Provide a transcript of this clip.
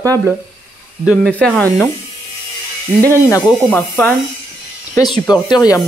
Capable de me faire un nom. Ndenge nini nakoki koma fan mpe supporter ya?